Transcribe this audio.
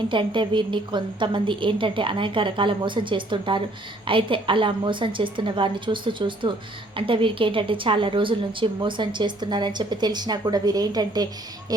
ఏంటంటే వీరిని కొంతమంది ఏంటంటే అనేక రకాల మోసం చేస్తుంటారు. అయితే అలా మోసం చేస్తున్న వారిని చూస్తూ చూస్తూ అంటే వీరికి ఏంటంటే చాలా రోజుల నుంచి మోసం చేస్తున్నారని చెప్పి తెలిసినా కూడా వీరు ఏంటంటే.